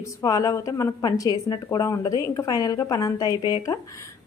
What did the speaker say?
Follow అవుతే మనకు పని చేసినట్టు కూడా ఉండదు. ఇంకా ఫైనల్గా పని అంతా అయిపోయాక.